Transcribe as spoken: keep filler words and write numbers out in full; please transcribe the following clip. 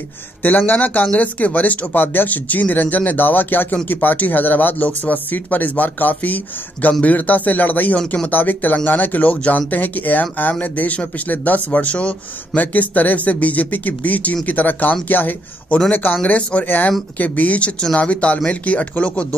तेलंगाना कांग्रेस के वरिष्ठ उपाध्यक्ष जी निरंजन ने दावा किया कि उनकी पार्टी हैदराबाद लोकसभा सीट पर इस बार काफी गंभीरता से लड़ रही है। उनके मुताबिक तेलंगाना के लोग जानते हैं कि A I am I am ने देश में पिछले दस वर्षों में किस तरह से बीजेपी की बी टीम की तरह काम किया है। उन्होंने कांग्रेस और A I am के बीच चुनावी तालमेल की अटकलों को।